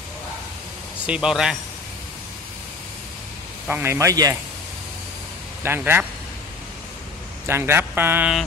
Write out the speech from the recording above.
Sibora. Con này mới về, đang ráp.